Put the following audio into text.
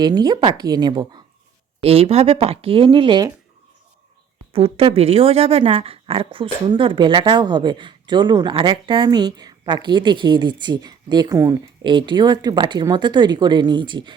নিয়ে পাকিয়ে নেব। এইভাবে পাকিয়ে নিলে পুরটা বেরিয়েও যাবে না আর খুব সুন্দর বেলাটাও হবে। চলুন আর একটা আমি পাকিয়ে দেখিয়ে দিচ্ছি। দেখুন, এইটিও একটি বাটির মতো তৈরি করে নিয়েছি।